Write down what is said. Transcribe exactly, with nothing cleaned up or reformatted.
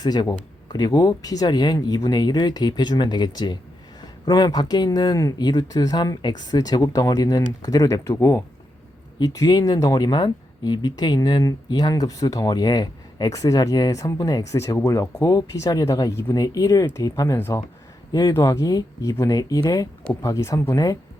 x제곱 그리고 p 자리엔 이분의 일을 대입해주면 되겠지. 그러면 밖에 있는 이 루트 삼 x제곱 덩어리는 그대로 냅두고 이 뒤에 있는 덩어리만 이 밑에 있는 이항급수 덩어리에 x 자리에 삼분의 x제곱을 넣고 p 자리에다가 이분의 일을 대입하면서 일 더하기 이분의 일에 곱하기 삼분의